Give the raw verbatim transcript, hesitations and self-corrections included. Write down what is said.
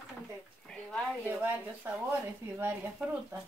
De, De varios. De varios sabores y varias frutas.